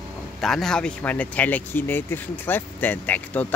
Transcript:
Und dann habe ich meine telekinetischen Kräfte entdeckt und